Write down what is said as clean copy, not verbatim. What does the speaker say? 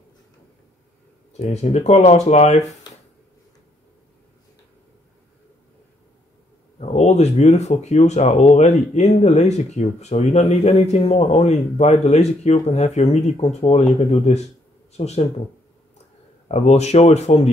Changing the colors live. Now all these beautiful cubes are already in the LaserCube, so you don't need anything more. Only buy the LaserCube and have your MIDI control and you can do this. So simple. I will show it from the